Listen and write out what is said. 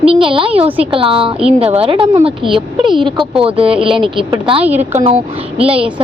நீங்கள் எல்லாம் யோசிக்கலாம், இந்த வருடம் நமக்கு எப்படி இருக்க போகுது, இல்லை எனக்கு இப்படி தான் இருக்கணும், இல்லை.